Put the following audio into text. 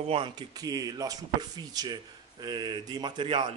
Anche che la superficie dei materiali.